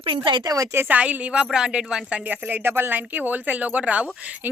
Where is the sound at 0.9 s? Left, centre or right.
Right.